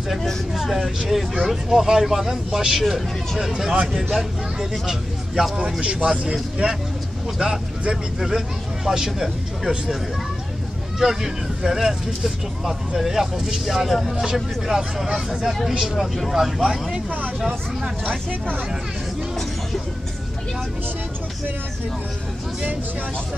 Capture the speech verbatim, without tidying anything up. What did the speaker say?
Evlerimizde şey ediyoruz, o hayvanın başı temsil eden bir delik yapılmış vaziyette. Bu da Zebidır'ın başını gösteriyor. Gördüğünüz üzere ritim tutmak üzere yapılmış bir alet. Şimdi biraz sonra size pişmandır galiba. Ya bir şey çok merak ediyorum. Genç yaşta.